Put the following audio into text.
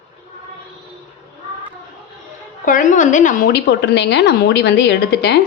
குழம்பு வந்து நான் மூடி போட்டிருந்தேங்க. நான் மூடி வந்து எடுத்துட்டேன்.